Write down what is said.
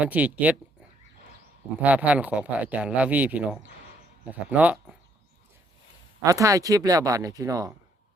วันที่ 7 กุมภาพันธ์ของพระอาจารย์ลาวีพี่น้อง นะครับเนาะ เอาท้ายคลิปแล้วบาดนี้พี่น้อง